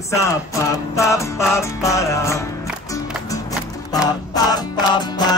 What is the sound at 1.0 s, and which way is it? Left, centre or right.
Music, left.